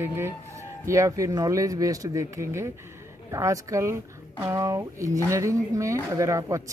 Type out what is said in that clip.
या फिर knowledge based देखेंगे, आजकल इंजीनियरिंग में अगर आप अच्छे।